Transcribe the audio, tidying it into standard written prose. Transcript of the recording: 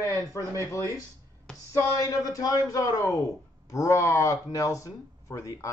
And for the Maple Leafs, Sign of the Times auto, Brock Nelson for the